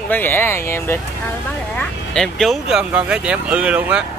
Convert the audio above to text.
Bán rẻ hàng em đi. Bán rẻ. Em cứu cho con cái chị em bự rồi luôn á.